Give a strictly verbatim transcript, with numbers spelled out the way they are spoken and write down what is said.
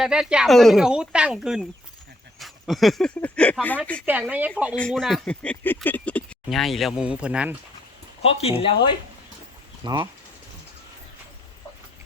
แต่จับมันก็หูตั้งขึ้น ทำให้ที่แต่งนะยังของงูนะ ง่ายแล้วหมูเพิ่นนั้น ขอกินแล้วเฮ้ย เนาะ